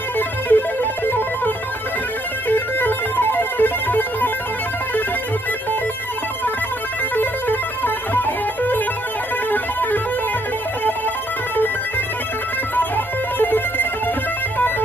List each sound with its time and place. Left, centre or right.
0.5 s music: left
7.2 s music: left
12.7 s music: left